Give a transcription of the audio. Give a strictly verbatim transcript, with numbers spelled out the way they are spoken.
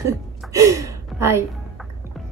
はい。